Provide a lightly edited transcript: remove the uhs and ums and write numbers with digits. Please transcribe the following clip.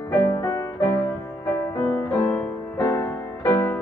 (no speech)